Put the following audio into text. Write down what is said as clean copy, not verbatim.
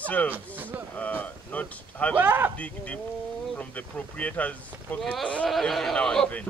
Themselves, not having to dig deep from the proprietor's pockets every now and then.